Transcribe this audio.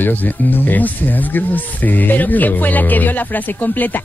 Yo sí. No seas grosero. Pero ¿quién fue la que dio la frase completa?